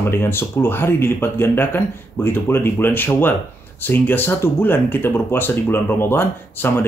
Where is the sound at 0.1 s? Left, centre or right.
Left.